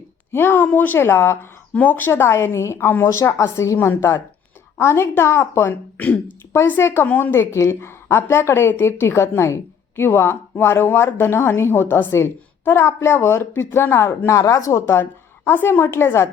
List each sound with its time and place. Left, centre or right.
0.3 s a woman's voice: left